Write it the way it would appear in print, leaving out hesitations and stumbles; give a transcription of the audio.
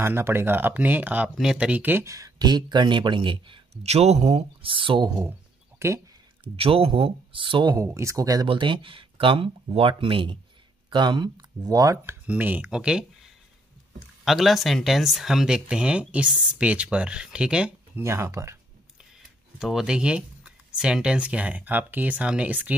सुधारना पड़ेगा, अपने अपने तरीके ठीक करने पड़ेंगे। जो हो सो हो। ओके, जो हो सो हो, इसको कैसे बोलते हैं? Come what may, come what may. Okay, अगला सेंटेंस हम देखते हैं इस पेज पर, ठीक है, यहाँ पर। तो देखिए सेंटेंस क्या है आपके सामने स्क्रीन।